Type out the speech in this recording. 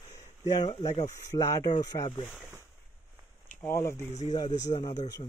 They are like a flatter fabric. All of these. This is another swim.